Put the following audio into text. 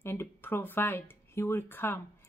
and provide. He will come.